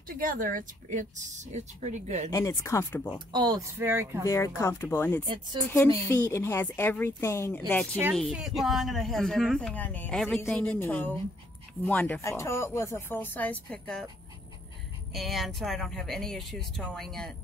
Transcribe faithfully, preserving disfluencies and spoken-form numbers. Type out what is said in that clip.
Together, it's it's it's pretty good. And it's comfortable. Oh, it's very comfortable. Very comfortable. And it's It suits me. ten feet and has everything that you It's ten need. feet long and it has Mm-hmm. everything I need. It's easy Everything you need. Tow. Wonderful. I tow it with a full-size pickup, and so I don't have any issues towing it.